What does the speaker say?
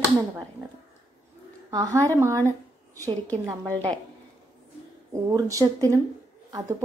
എന്ന് പറയുന്നത്. ആഹാരമാണ് ശരിക്കും നമ്മളുടെ ഊർജത്തിനും അതുപോലെ.